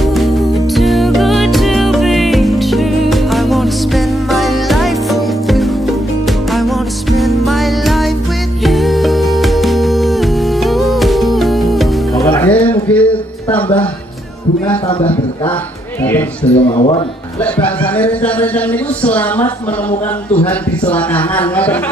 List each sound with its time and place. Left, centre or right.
0.1 s music: centre
12.9 s a sound: centre
16.4 s speech: centre
17.9 s speech: centre